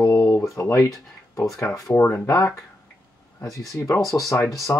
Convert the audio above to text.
Roll with the light, both kind of forward and back, as you see, but also side to side.